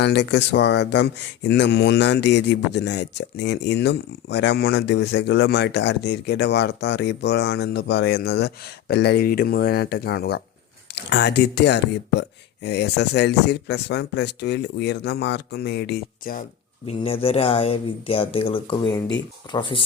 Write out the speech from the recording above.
ചാനലിലേക്ക് സ്വാഗതം. ഇന്ന് 3-ാം തീയതി ബുധനാഴ്ച. നിങ്ങൾ ഇന്നും വരാൻ പോണ ദിവസങ്ങളുമായിട്ട് അറിഞ്ഞിരിക്കേണ്ട വാർത്താ അറിയിപ്പുകളാണെന്ന് പറയുന്നത്. അപ്പോൾ എല്ലാവരും വീഡിയോ മുഴുവനായിട്ട് കാണുക. ആദ്യത്തെ അറിയിപ്പ്, SSLCയിൽ +1 +2-ൽ ഉയർന്ന മാർക്ക് മേടിച്ച ഉന്നതരായ വിദ്യാർത്ഥികൾക്ക് വേണ്ടി.